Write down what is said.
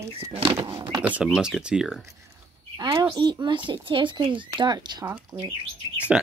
That's a Musketeer. I don't eat Musketeers because it's dark chocolate. It's not.